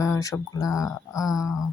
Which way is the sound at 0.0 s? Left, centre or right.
Centre.